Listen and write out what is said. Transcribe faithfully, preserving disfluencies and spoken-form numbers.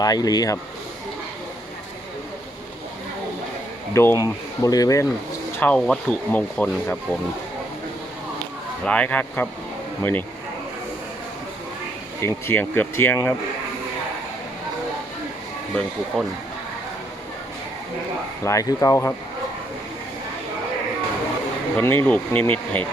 ลายอีหลีครับ โดมบริเวณเช่าวัตถุมงคลครับผม หลายครับครับมือนี้ เที่ยงเที่ยงเกือบเที่ยงครับ เบิงผู้คน หลายคือเก่าครับ เพิ่นมีลูกนิมิตให้